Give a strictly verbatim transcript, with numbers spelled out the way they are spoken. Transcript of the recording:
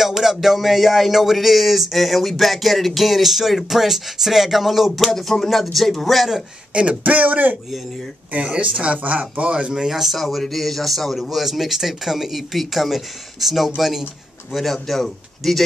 Yo, what up, though, man? Y'all ain't know what it is, and, and we back at it again. It's Shorty the Prince. Today I got my little brother from another Jay Beretta in the building. We in here. And it's time for hot bars, man. Y'all saw what it is. Y'all saw what it was. Mixtape coming, E P coming. Snow Bunny, what up, though? D J.